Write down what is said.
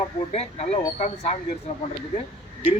போட்டு நல்லா உட்காந்து சாமி தரிசனம் பண்ணுறதுக்கு. கிரில்.